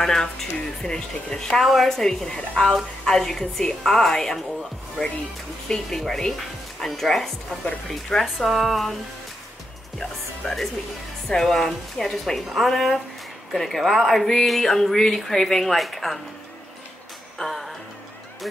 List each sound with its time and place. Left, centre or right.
0.0 s speech: centre
1.6 s a woman's voice: centre
1.9 s speech: centre
5.7 s a woman's voice: centre
10.4 s a woman's voice: centre
17.4 s music: centre